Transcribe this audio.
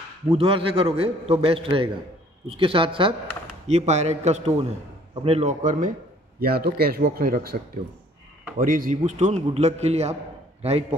बुधवार से करोगे तो बेस्ट रहेगा। उसके साथ साथ ये पायराइट का स्टोन है, अपने लॉकर में या तो कैश बॉक्स में रख सकते हो। और ये जीबू stone good luck के लिए आप राइट।